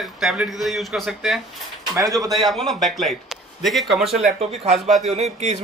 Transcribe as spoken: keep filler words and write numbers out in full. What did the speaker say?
Tablet की तरह use कर सकते हैं। मैंने जो बताया आपको ना बैकलाइट, देखिए कमर्शियल लैपटॉप की खास बात ये नहीं कि इसमें।